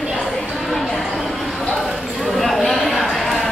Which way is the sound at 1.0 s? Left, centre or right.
Centre.